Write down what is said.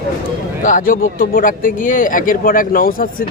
তো আজও বক্তব্য রাখতে গিয়ে একের পর এক নওশাদ।